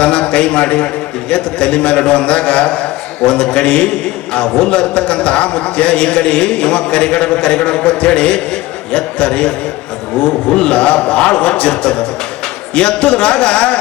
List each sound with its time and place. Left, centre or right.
0.0 s a man's voice: left